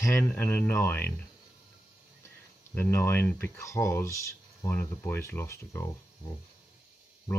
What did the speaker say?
10 and a 9. The 9 because one of the boys lost a golf ball.